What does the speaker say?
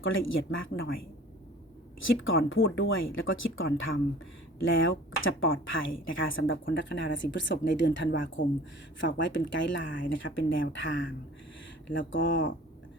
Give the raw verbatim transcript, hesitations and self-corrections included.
ก็ละเอียดมากหน่อย คิดก่อนพูดด้วย แล้วก็คิดก่อนทำแล้วจะปลอดภัยนะคะสำหรับคนลัคนาราศีพฤษภในเดือนธันวาคม ฝากไว้เป็น guideline นะคะเป็นแนวทาง แล้วก็